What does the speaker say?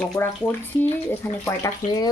পকোড়া করছি, এখানে কয়টা হয়ে।